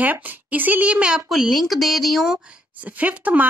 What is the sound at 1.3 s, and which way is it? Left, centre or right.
Speech, centre.